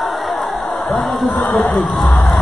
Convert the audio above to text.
Fin de la deuxième reprise.